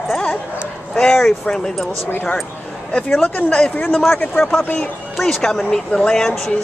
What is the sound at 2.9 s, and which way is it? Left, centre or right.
Speech, centre.